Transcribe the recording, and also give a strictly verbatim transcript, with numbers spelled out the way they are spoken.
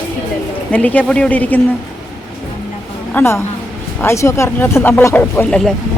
നെല്ലിക്കാപ്പൊടി ഇവിടെ ഇരിക്കുന്നു ആണോ? വായിച്ചു നോക്കാൻ അറിഞ്ഞിടത്ത് നമ്മളെ കുഴപ്പമില്ലല്ലേ.